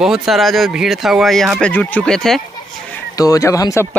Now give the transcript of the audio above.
बहुत सारा जो भीड़ था वह यहाँ पे जुट चुके थे। तो जब हम सब।